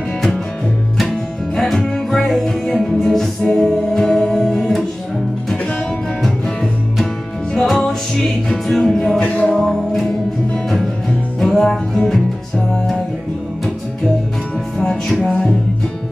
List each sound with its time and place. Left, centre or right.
1.6 s music: centre
7.6 s music: centre
9.2 s music: left
9.5 s music: centre
11.3 s music: centre
12.0 s music: centre
14.8 s music: centre